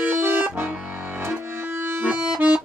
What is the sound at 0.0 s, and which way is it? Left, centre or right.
Accordion, right.